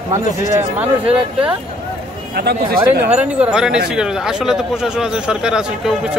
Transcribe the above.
মানুষের একটা হয়রানি করা। হয়রানি শিকার হচ্ছে। আসলে তো প্রশাসন আছে, সরকার আছে, কেউ কিছু।